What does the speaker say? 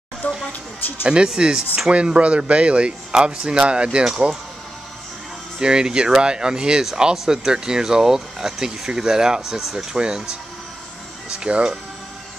And this is twin brother Bailey, obviously not identical. Getting ready to get right on his, also 13 years old. I think you figured that out since they're twins. Let's go.